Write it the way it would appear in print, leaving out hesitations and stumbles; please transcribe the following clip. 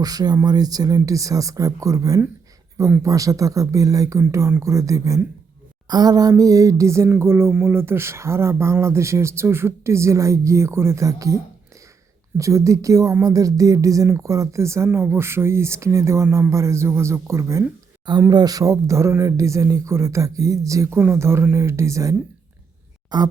অবশ্যই আমার এই চ্যানেলটি সাবস্ক্রাইব করবেন এবং পাশে থাকা বেল আইকনটি অন করে দেবেন। আর আমি এই ডিজাইনগুলো মূলত সারা বাংলাদেশের 64 জেলায় গিয়ে করে থাকি। যদি কেউ আমাদের দিয়ে ডিজাইন করাতে চান, অবশ্যই স্ক্রিনে দেওয়া নাম্বারে যোগাযোগ করবেন। আমরা সব ধরনের ডিজাইনই করে থাকি, যে কোনো ধরনের ডিজাইন।